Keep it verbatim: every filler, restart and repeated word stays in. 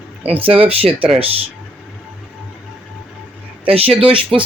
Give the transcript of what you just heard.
Це взагалі треш. Та ще дощ.